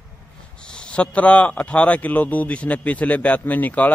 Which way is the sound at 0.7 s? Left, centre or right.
Centre.